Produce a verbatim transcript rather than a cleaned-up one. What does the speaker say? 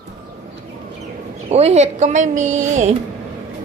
อุ้ยเห็ดก็ไม่มี